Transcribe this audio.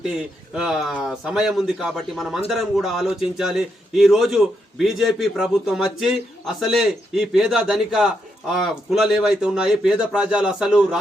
సమయం ఉంది కాబట్టి మనం అందరం కూడా ఆలోచించాలి. ఈ రోజు బీజేపీ ప్రభుత్వం వచ్చి అసలే ఈ పేద ధనిక కులాలు ఏవైతే ఉన్నాయో పేద ప్రజలు అసలు.